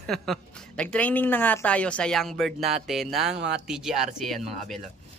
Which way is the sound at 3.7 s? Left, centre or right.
Centre.